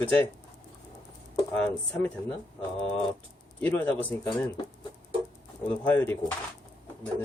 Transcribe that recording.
그제 한 3일 됐나? 1월 잡았으니까는 오늘 화요일이고 그러면은.